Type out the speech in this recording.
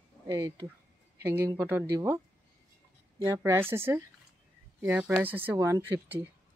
এইটো হেংগিং পটত দিব। ইয়াৰ প্ৰাইচ আছে 150।